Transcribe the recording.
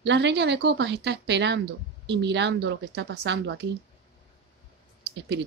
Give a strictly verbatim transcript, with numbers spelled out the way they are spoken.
La reina de copas está esperando y mirando lo que está pasando aquí.